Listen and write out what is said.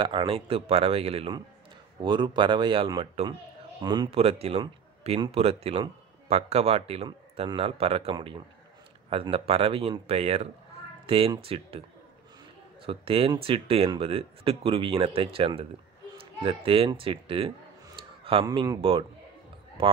அனைத்து பறவைகளிலும் ஒரு பறவையால் மட்டும் முன்புறத்திலும் பின்புறத்திலும் பக்கவாட்டிலும் தன்னால் பறக்க முடியும். அந்த பறவையின் பெயர் தேன் சிட்டு. ஸோ தேன் சிட்டு என்பது சிட்டுக்குருவி இனத்தைச் சேர்ந்தது. இந்த தேன் சிட்டு ஹம்மிங் பேர்ட்.